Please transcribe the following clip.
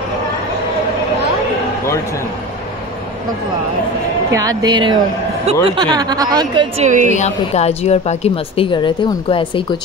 Gold chain. क्या दे रहे हो? Gold chain. कुछ भी। तो यहाँ पिताजी और पाकी मस्ती कर रहे थे, उनको ऐसे ही कुछ।